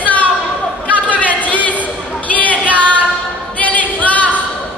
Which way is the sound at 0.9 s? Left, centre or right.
Left.